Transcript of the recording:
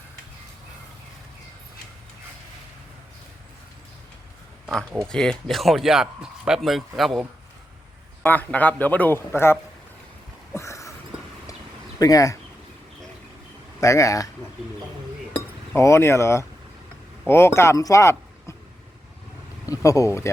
อ่ะโอเค เดี๋ยวขออนุญาตแป๊บหนึ่งนะครับผม มานะครับ เดี๋ยวมาดูนะครับ เป็นไง แต่ไง อ๋อเนี่ยเหรอ โอ้กามมันฟาด โอ้โหแจ๋